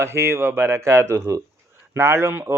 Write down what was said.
வபரகாத்துஹு. நாளும்.